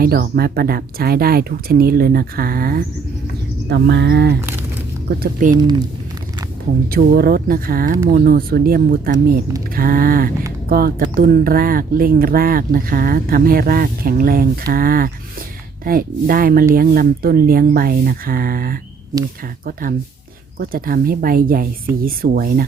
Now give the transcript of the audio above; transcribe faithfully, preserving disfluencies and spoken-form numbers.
ดอกไม้ประดับใช้ได้ทุกชนิดเลยนะคะ ต่อมา ก็จะเป็น ผงชูรสนะคะโมโนโซเดียมกลูตาเมตค่ะ ก็กระตุ้นรากเร่งรากนะคะทำให้รากแข็งแรงค่ะ ได้ได้มาเลี้ยงลำต้นเลี้ยงใบนะคะ นี่ค่ะก็ทำ ก็จะทำให้ใบใหญ่สีสวยนะ